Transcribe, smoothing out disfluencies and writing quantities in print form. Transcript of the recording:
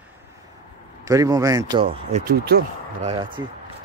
Per il momento è tutto, ragazzi.